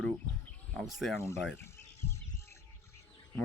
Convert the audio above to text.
ഒരു അവസ്ഥയാണ് ഉണ്ടായത്.